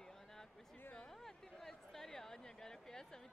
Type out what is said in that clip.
Onako, svi kao, a ti mlađa starija od njega, rekao, jesam i.